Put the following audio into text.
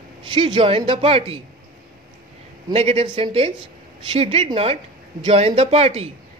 She joined the party. Negative sentence, she did not join the party.